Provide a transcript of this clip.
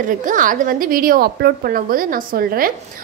இருக்குது. அது வந்து வீடியோ அப்லோட் பண்ணும்போது நான் சொல்கிறேன்.